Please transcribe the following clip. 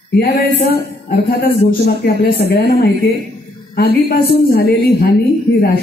यावेळेचं अर्थातच घोषवाक्य आपल्या सगळ्यांना माहिती आहे, आगीपासून झालेली हानी ही.